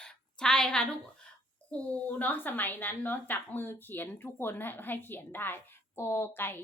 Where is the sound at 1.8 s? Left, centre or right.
Left.